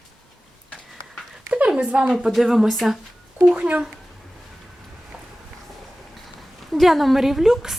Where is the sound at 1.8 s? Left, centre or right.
Right.